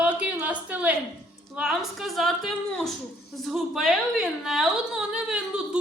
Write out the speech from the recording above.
Властелин. Вам сказати мушу, згубив він не одну невинну.